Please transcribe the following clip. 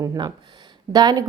దాని.